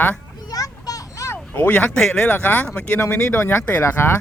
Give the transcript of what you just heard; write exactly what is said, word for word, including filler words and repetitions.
ยักษ์เตะแล้ว โอ้ยักษ์เตะเลยเหรอคะ เมื่อกี้น้องมินนี่โดนยักษ์เตะเหรอคะ